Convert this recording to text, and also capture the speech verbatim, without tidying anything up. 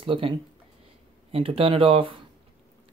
Looking. And to turn it off,